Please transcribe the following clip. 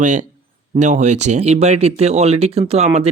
নেওয়া হয়েছে। এই বাড়িটিতে অলরেডি কিন্তু আমাদের।